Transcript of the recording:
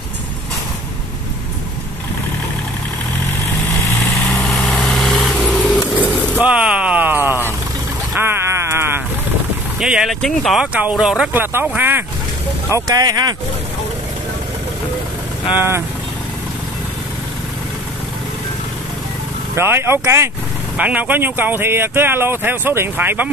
Như vậy là chứng tỏ cầu đồ rất là tốt ha. Ok ha. Rồi ok. Bạn nào có nhu cầu thì cứ alo theo số điện thoại bấm.